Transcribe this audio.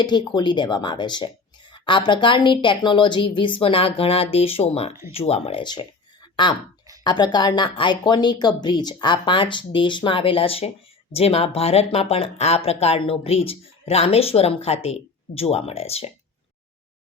થી ખોલી દેવામાં આવે છે. આ પ્રકારની ટેકનોલોજી વિશ્વના ઘણા દેશોમાં જોવા મળે છે. આમ આ પ્રકારના આઇકોનિક બ્રિજ આ પાંચ દેશમાં આવેલા છે, જેમાં ભારતમાં પણ આ પ્રકારનો બ્રિજ રામેશ્વરમ ખાતે જોવા મળે છે.